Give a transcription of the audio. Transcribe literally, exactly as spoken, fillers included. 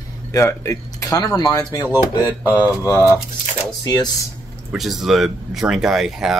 Yeah, it kind of reminds me a little bit of uh, Celsius, which is the drink I have.